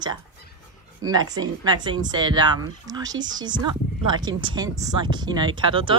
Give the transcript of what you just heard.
Maxine said, oh, she's not like intense, like, you know, cuddle dog.